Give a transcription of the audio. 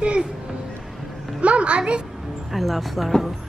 Mom, are this? I love floral.